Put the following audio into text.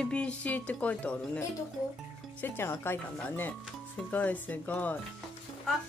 ABC って書いてあるね。え、どこ？せっちゃんが書いたんだね。すごいすごい。あ。